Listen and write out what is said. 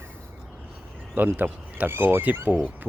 ต้นตะโกที่ปลูก